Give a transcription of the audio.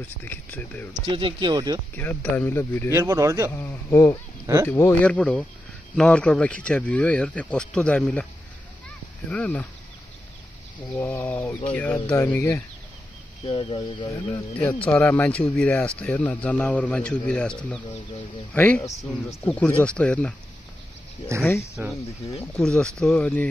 खिच्छु यता एउटा। त्यो चाहिँ के हो त्यो? क्या दामी ल भिडियो। एयरपोर्ट हो त्यो? हो हो, एयरपोर्ट हो। नगरकोटबाट खिच्या भ्यू हो। हेर त्यहाँ कस्तो दामी ल, हेर न। वाउ, क्या दामी के। त्यहाँ चरा मान्छे उभिरहेको जस्तो हेर न, जनावर मान्छे उभिरहेको जस्तो ल है, कुकुर जस्तो हेर न है, कुकुर जस्तो। अनि।